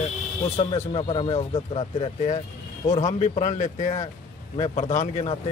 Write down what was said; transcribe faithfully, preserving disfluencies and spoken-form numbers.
वो समय समय पर हमें अवगत कराते रहते हैं और हम भी प्रण लेते हैं। मैं प्रधान के नाते।